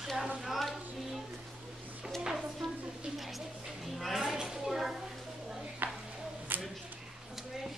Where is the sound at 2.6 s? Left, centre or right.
Centre.